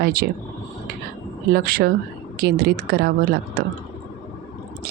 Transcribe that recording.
पाहिजे. लक्ष केंद्रित करावं लागतं.